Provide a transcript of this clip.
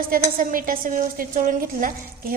व्यवस्थित असं मीठ असं व्यवस्थित चोळून घेतलं ना की हे.